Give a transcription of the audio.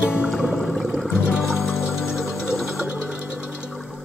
(no speech)